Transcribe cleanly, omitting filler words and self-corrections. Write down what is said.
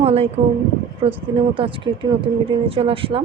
আলাইকুম। প্রতিদিনের মতো আজকে একটি নতুন ভিডিও নিয়ে চলে আসলাম।